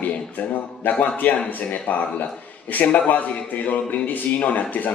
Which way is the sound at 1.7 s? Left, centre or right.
Left.